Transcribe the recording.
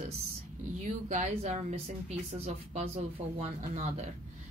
You guys are missing pieces of puzzle for one another.